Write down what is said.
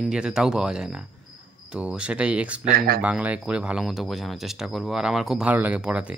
ইন্ডিয়াতে তাও পাওয়া যায় না। তো সেটাই এক্সপ্লেন বাংলায় করে ভালো মতো বোঝানোর চেষ্টা করবো। আর আমার খুব ভালো লাগে পড়াতে।